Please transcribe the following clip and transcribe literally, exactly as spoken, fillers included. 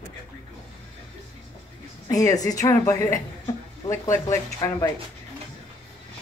He is. He's trying to bite it. Lick, lick, lick, trying to bite.